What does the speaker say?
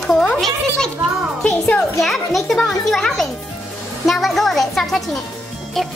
Cool. Make this like ball. Okay, so yeah, make the ball and see what happens. Now let go of it. Stop touching it.